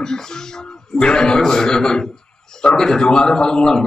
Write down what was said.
Bilang kowe. Terus kita jadi wong alim paling mulang.